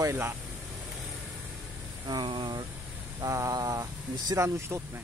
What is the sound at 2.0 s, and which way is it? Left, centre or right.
Speech, right.